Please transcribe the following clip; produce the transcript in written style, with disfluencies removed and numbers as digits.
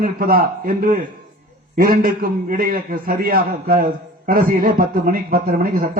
நிற்பதா என்று இரண்டுக்கும் இடையில சரியாக கடைசியிலே 10 மணிக்கு 10:30 மணிக்கு சட்ட.